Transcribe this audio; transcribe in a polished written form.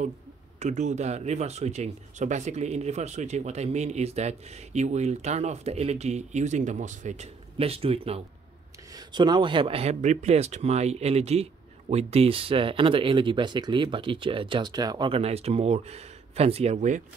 To do the reverse switching. So basically in reverse switching, what I mean is that you will turn off the LED using the MOSFET. Let's do it now. So now I have replaced my LED with this another LED basically, but it's just organized more fancier way.